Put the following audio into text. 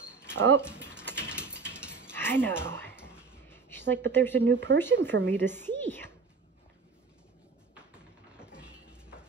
Oh, I know. She's like, but there's a new person for me to see.